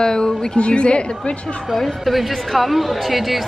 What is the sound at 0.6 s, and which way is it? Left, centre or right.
Speech, left.